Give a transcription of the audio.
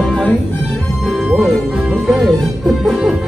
Playing? Whoa, okay.